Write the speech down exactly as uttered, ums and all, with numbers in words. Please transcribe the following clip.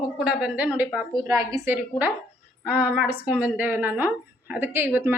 ಕೂಡ ಬಂದೆ ನೋಡಿ. ಪಾಪುದ್ ರಾಗಿ ಸೇರಿ ಕೂಡ ಮಾಡಿಸ್ಕೊಂಡ್ಬಂದೆ ನಾನು. ಅದಕ್ಕೆ ಇವತ್ತು.